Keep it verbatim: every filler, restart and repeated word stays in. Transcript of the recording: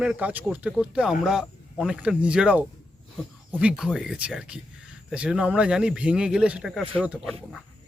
কাজ করতে করতে আমরা অনেকটা নিজেরাও অভিজ্ঞ হয়ে গেছি আর কি। তাই সেজন্য আমরা জানি ভেঙে গেলে সেটাকে আর ফেরোতে পারবো না।